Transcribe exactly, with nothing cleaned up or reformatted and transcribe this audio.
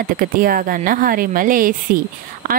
මතක තියාගන්න හරිම ලේසි.